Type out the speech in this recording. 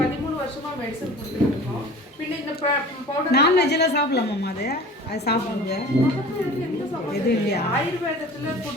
13 வருஷமா மெடிசன் கொடுத்துட்டு இருக்கோம். பின்ன இந்த பவுடர். நான்வெஜ் எல்லாம் சாப்பிடலாமாம்மா? அது சாப்பிடுங்க. எதுவும் இல்லையா? ஆயுர்வேதத்துல.